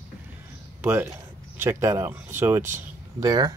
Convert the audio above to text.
But check that out. So it's there.